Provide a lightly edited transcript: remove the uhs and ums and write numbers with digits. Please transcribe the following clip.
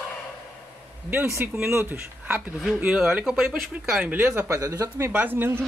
Deu em 5 minutos? Rápido, viu? E olha que eu parei pra explicar, hein? Beleza, rapaziada? Eu já tomei base menos de um